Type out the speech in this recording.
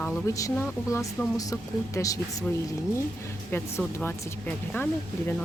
Яловичина у власному соку, теж від своєї лінії, 525 грамів,